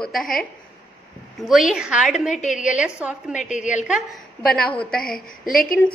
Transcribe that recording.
होता है वो ये हार्ड मटेरियल या सॉफ्ट मटेरियल का बना होता है, लेकिन।